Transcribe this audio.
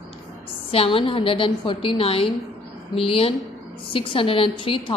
749,603.